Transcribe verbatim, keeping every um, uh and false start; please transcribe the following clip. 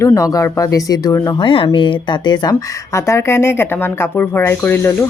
নগাঁৱৰ পৰা বেছি দূৰ নহয়, আমি তাতে যাম। তাৰ কাৰণে কেইটামান কাপোৰ ভৰাই কৰি ল'লোঁ।